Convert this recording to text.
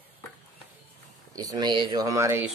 इसमें ये जो हमारे।